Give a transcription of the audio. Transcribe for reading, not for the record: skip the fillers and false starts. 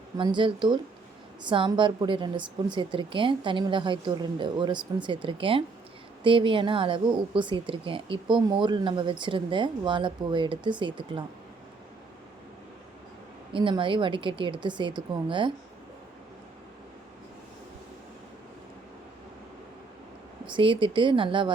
மஞ்சள் தூள், சாம்பார் பொடி 2 ஸ்பூன் சேர்த்துருக்கேன். தனி மிளகாய் தூள் 1 ஸ்பூன் சேர்த்துருக்கேன். தேவையான அளவு உப்பு சேர்த்துருக்கேன். இப்போது மோரில் நம்ம வச்சுருந்த வாழைப்பூவை எடுத்து சேர்த்துக்கலாம். இந்த மாதிரி வடிகட்டி எடுத்து சேர்த்துக்கோங்க. சேர்த்துட்டு நல்லா.